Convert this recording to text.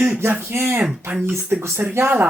Ja wiem, pani jest z tego seriala.